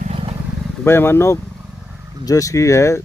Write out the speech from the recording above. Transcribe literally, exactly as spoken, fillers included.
भाई मानो जो इसकी है।